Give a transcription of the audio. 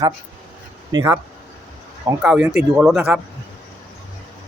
ครับ นี่ครับ ของเก่ายังติดอยู่กับรถนะครับ